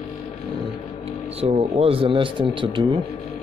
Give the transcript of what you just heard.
So what's the next thing to do?